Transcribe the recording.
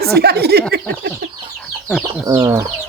Si ai.